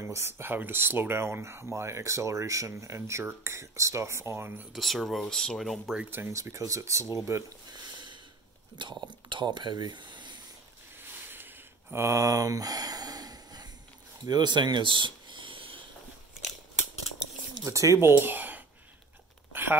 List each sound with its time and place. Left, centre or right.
0.0 s speech: right
4.7 s speech: centre
6.0 s speech: right
6.5 s speech: right
7.7 s sniff: right
9.0 s speech: right
11.0 s a sound: right
12.0 s speech: right
14.2 s speech: right
17.6 s speech: right